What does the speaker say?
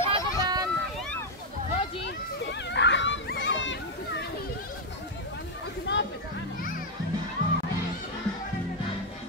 Padobran. Dođi. Hoćemo opet, ajmo.